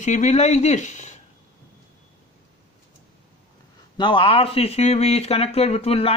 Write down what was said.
like this. Now RCCB is connected between